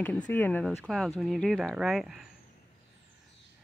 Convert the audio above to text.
You can see into those clouds when you do that, right?